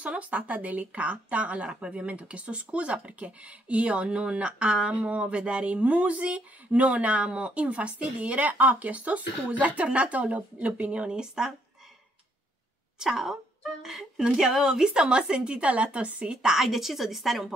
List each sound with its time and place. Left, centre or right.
0.0 s speech: right
11.1 s a woman's voice: right
13.0 s a woman's voice: right
15.6 s speech: right
16.6 s a woman's voice: centre